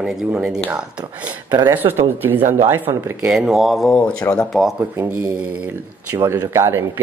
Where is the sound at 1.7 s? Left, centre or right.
Right.